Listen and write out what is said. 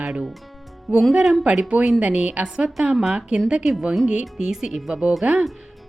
ఉంగరం పడిపోయిందని అశ్వత్థామ కిందకి వంగి తీసి ఇవ్వబోగా.